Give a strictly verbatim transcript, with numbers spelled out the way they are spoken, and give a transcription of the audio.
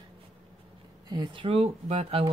uh, through, but I will.